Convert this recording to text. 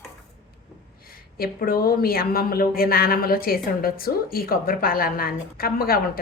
ఎప్పుడో మీ అమ్మమ్మలు నానమ్మలు చేసి ఉండొచ్చు ఈ కొబ్బరి పాల అన్నాన్ని, కమ్మగా ఉంటుంది.